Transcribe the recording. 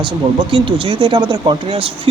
বলবো। কিন্তু যেহেতু এটা আমাদের কন্টিনিউয়াস।